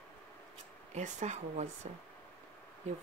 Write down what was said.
Essa rosa. Eu